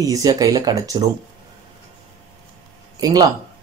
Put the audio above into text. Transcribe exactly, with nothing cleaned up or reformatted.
ஈஸியாக கையில் கிடச்சிரும். ஓகேங்களா?